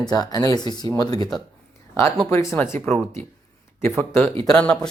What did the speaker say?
त्यांच्या ॲनालिसिसची मदत घेतात. आत्मपरीक्षणाची प्रवृत्ती. ते फक्त इतरांना प्रश्न.